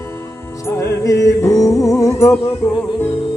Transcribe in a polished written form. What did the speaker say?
삶이 무겁고.